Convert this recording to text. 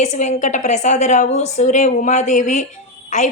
Venkata Prasadarao, Sure Umadevi, I.